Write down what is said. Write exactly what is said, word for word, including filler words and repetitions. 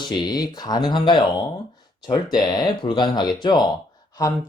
것이 가능한가요? 절대 불가능하겠죠? 한.